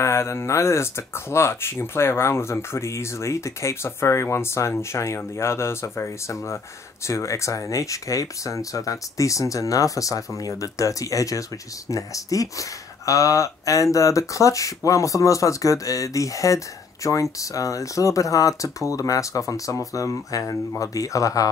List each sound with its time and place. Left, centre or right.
0.0 s speech: left